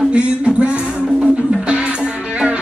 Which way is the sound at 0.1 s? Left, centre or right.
Right.